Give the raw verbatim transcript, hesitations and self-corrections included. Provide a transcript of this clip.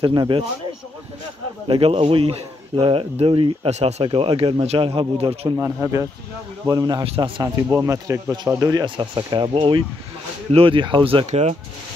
نەبێت. لەگەڵ ئەوەی لە دەوری ئەساسەکەەوە ئەگەر مەجال هەبوو دەرچوونمان هەبێت، بۆ نمونە هەشتا سانتی بۆ مەترێک بە چواردەوری ئەساسەکە، بۆ ئەوەی load ی حەوزەکە.